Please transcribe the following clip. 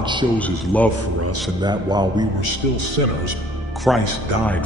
Shows his love for us in that while we were still sinners, Christ died.